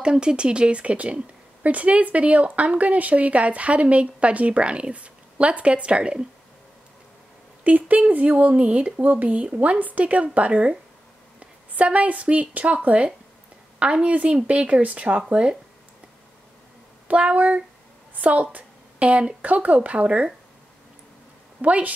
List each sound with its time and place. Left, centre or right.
0.0 s a woman's voice: centre
7.6 s a woman's voice: right
17.1 s a woman's voice: right
21.5 s a woman's voice: right